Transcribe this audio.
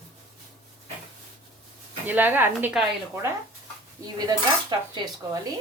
ఇలాగ అన్ని కాయలు కూడా ఈ విధంగా స్టఫ్ చేసుకోవాలి.